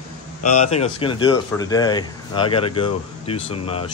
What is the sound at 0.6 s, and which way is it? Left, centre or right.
Speech, centre.